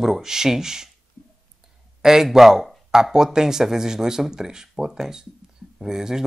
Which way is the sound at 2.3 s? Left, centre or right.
Centre.